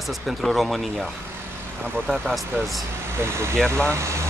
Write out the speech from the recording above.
Astăzi pentru România. Am votat astăzi pentru Gherla.